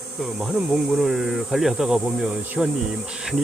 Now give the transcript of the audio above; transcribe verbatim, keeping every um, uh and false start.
그 많은 봉분을 관리하다가 보면 시간이 많이.